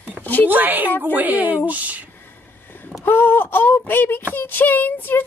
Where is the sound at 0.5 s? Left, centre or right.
Right.